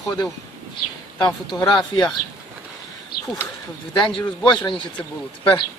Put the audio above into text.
Ходив там в фотографіях. Фух, в Dangerous Boys раніше це було. Тепер.